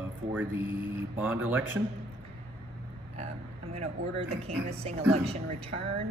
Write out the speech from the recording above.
For the bond election. I'm going to order the canvassing election return.